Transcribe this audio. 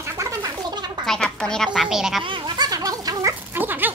รับประกัน3 ปีใช่ไหมครับคุณป๋อง ใช่ครับ ตัวนี้ครับ 3 ปีเลยครับ แล้วก็แถมอะไรให้อีกครั้งหนึงเนาะอันนี้แถมให้